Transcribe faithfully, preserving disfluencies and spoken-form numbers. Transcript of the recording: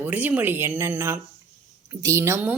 உறுதிமொழி என்னன்னா, தினமும்.